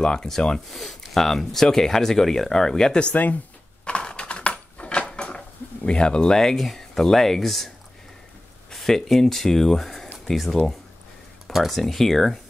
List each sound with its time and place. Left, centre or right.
0.0 s speech: centre
0.7 s speech: centre
3.8 s a sound: centre
5.9 s speech: centre
8.7 s speech: centre